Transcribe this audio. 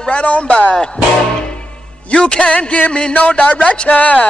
Right on by. You can't give me no direction.